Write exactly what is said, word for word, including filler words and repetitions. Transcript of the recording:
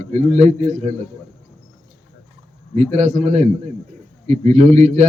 बिलोलीलाही तेच घडलं. मी तर असं म्हणेन की बिलोलीच्या.